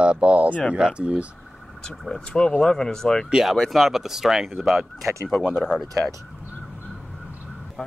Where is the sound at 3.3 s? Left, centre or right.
Centre.